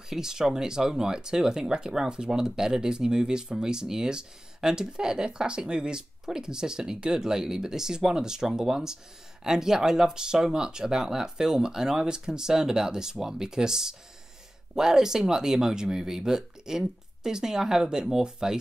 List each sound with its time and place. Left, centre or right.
0.1 s speech: centre